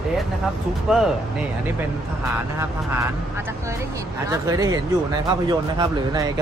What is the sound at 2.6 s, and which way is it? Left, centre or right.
Speech, centre.